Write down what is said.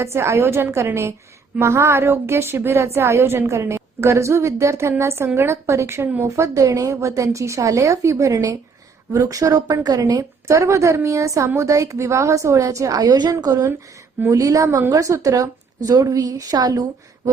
आयोजन करणे, महाआरोग्य शिबिराचे आयोजन करणे, गरजू विद्यार्थ्यांना संगणक परीक्षण मोफत देणे व त्यांची शालेय फी भरणे, वृक्षारोपण करणे, सर्वधर्मीय सामुदायिक विवाह सोहळ्याचे आयोजन करून मुलीला मंगळसूत्र, जोडवी, शालू व.